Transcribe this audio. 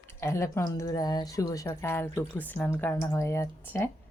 Hello বন্ধুরা, শুভ সকাল। পুকুর স্নান করানো হয়ে যাচ্ছে।